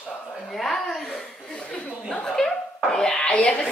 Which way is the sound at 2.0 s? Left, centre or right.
Centre.